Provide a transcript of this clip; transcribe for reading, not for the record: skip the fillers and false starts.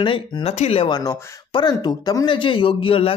નિર્ણય નથી લેવાનો, પરંતુ તમને જે યોગ્ય લાગે.